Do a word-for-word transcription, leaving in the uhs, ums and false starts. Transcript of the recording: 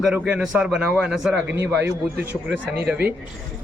ग्रहों के अनुसार बना हुआ है ना सर, अग्नि, वायु, बुध, शुक्र, शनि, रवि।